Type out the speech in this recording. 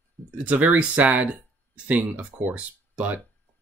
It's a very sad thing, of course, but